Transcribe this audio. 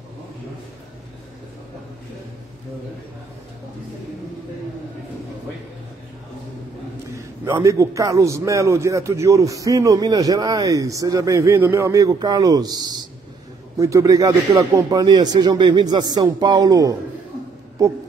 Meu amigo Carlos Melo, direto de Ouro Fino, Minas Gerais. Seja bem-vindo, meu amigo Carlos. Muito obrigado pela companhia. Sejam bem-vindos a São Paulo.